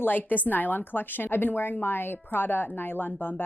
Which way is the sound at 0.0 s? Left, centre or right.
Left.